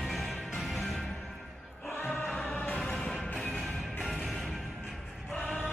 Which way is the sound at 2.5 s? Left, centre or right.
Left.